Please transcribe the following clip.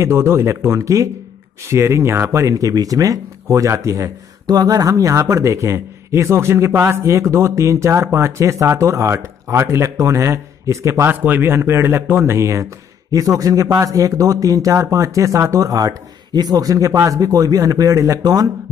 दो दो इलेक्ट्रॉन की शेयरिंग यहाँ पर इनके बीच में हो जाती है। तो अगर हम यहाँ पर देखें, इस ऑक्सीजन के पास 1 2 3 4 5 6 7 और 8, 8 इलेक्ट्रॉन है, इसके पास कोई भी अनपेयर्ड इलेक्ट्रॉन नहीं है। इस ऑक्सीजन के पास 1 2 3 4 5 6 7 और 8, इस ऑक्सीजन के पास भी कोई भी अनपेयर्ड इलेक्ट्रॉन।